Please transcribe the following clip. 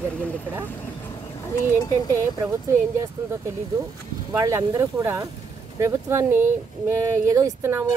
జరిగింది ఇక్కడ. అది ఏంటంటే ప్రభుత్వం ఏం చేస్తుందో తెలీదు. వాళ్ళందరూ కూడా ప్రభుత్వాన్ని ఏదో ఇస్తున్నాము.